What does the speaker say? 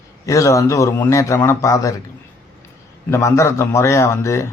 இதில் வந்து ஒரு முன்னேற்றமான பாதை இருக்குது. இந்த மந்திரத்தை முறையாக வந்து